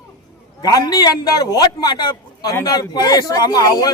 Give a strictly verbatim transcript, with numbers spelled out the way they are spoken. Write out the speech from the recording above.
ગામની અંદર વોટ માટે અંદર પ્રવેશવામાં આવે.